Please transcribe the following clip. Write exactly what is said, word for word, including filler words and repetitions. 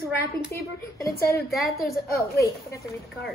Wrapping paper, and inside of that there's, oh wait, I forgot to read the card.